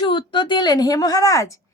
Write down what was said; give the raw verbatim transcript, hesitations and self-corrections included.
উত্তর দিলেন, হে মহারাজ।